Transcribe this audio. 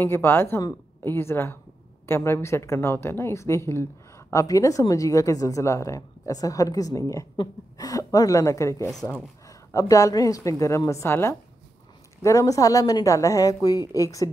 के बाद हम ये ज़रा कैमरा भी सेट करना होता है ना, इसलिए हिल, आप ये ना समझिएगा कि ज़लज़ला आ रहा है, ऐसा हरगिज़ नहीं है और अल्लाह ना करे कि ऐसा हो। अब डाल रहे हैं इसमें गरम मसाला। गरम मसाला मैंने डाला है कोई 1 से।